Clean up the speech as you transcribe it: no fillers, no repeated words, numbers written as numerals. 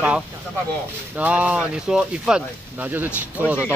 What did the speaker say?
包，然后你说一份，然后就是所有的东。